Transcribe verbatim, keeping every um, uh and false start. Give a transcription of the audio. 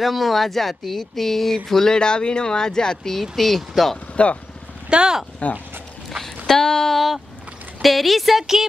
રમવા જાતી તી, ફૂલડા વીણવા જાતી તી. તો તો તો હા. તો તેરી સખી.